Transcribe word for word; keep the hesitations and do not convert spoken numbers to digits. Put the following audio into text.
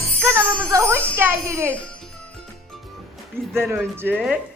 Kanalımıza hoş geldiniz. Bizden önce.